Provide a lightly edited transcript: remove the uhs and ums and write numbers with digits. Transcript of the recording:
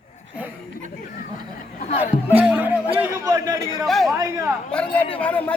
தூக்கி போட்டு அடிக்கிற பாய்ங்க. மரங்காட்டி வானம்.